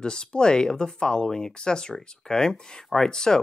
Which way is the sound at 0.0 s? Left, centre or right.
Left.